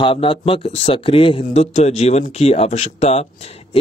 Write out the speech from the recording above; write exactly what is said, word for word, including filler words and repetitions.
भावनात्मक सक्रिय हिंदुत्व जीवन की आवश्यकता।